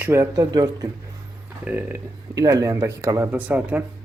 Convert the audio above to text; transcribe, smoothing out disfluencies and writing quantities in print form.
Veyahut da 4 gün. İlerleyen dakikalarda zaten.